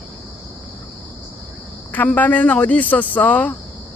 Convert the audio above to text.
간밤에는 어디 있었어?